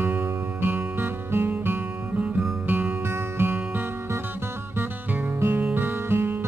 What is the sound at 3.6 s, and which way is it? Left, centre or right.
Music, right.